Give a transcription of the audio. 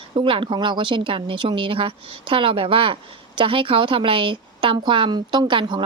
ลูกหลานของเราก็เช่นกันในช่วงนี้นะคะ ถ้าเราแบบว่าจะให้เขาทำอะไรตามความต้องการของเรา